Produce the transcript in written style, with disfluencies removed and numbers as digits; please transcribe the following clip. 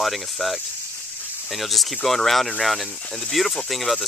Effect. And you'll just keep going round and round. And the beautiful thing about the